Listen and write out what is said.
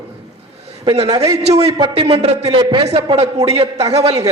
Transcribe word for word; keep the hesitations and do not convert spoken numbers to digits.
இப்ப இந்த நகைச்சுவை பட்டிமன்றத்திலே பேசப்படக்கூடிய தகவல்கள்.